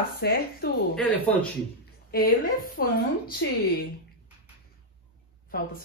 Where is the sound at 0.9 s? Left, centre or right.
Centre.